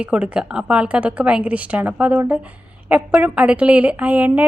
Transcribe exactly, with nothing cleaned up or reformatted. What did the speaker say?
കൊടുക്കുക. അപ്പോൾ ആൾക്കതൊക്കെ ഭയങ്കര ഇഷ്ടമാണ്. അപ്പോൾ അതുകൊണ്ട് എപ്പോഴും അടുക്കളയിൽ ആ എണ്ണ.